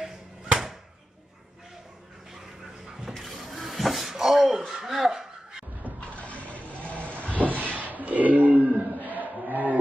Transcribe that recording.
Oh, snap.